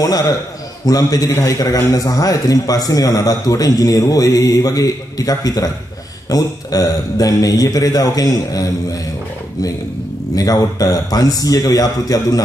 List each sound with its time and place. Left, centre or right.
0.0 s a man's voice: left
10.3 s a man's voice: left